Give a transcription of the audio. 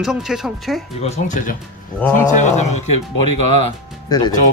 성체, 성체? 이건 성체죠. 와. 성체가 되면 이렇게 머리가 네네네.